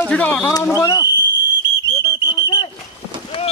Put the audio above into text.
छिटो हटाउनु पर्यो।